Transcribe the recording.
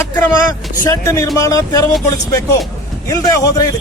ಅಕ್ರಮ ಶೆಡ್ ನಿರ್ಮಾಣ ತೆರವುಗೊಳಿಸಬೇಕು. ಇಲ್ಲದೆ ಹೋದ್ರೆ.